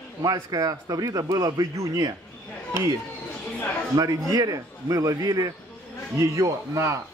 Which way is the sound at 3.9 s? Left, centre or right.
Right.